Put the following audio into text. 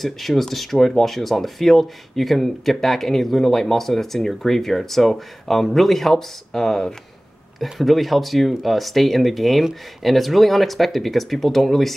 she was destroyed while she was on the field, you can get back any Lunalight monster that's in your graveyard. So really helps you stay in the game, and it's really unexpected because people don't really see